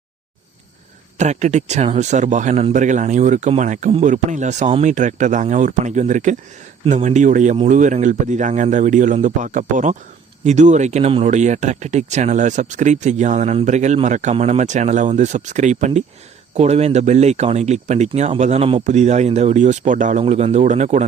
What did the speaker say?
Tractor Tech channel சார்பாக நண்பர்கள் அனைவருக்கும் வணக்கம். விற்பனையில் சாமி டிராக்டர் தாங்க விற்பனைக்கு வந்திருக்கு. இந்த வண்டியுடைய முழு விவரங்கள் பற்றி தாங்க அந்த வீடியோவில் வந்து பார்க்க போகிறோம். இது வரைக்கும் நம்மளுடைய டிராக்டர்டெக் சேனலை சப்ஸ்கிரைப் செய்யாத நண்பர்கள் மறக்காம நம்ம சேனலை வந்து சப்ஸ்கிரைப் பண்ணி கூடவே இந்த பெல் ஐக்கானை கிளிக் பண்ணிக்கங்க. அப்போ தான் நம்ம புதிதாக இந்த வீடியோஸ் போட்டாலும் உங்களுக்கு வந்து உடனுக்குடன்.